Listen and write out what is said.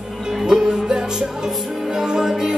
Would that shops no idea.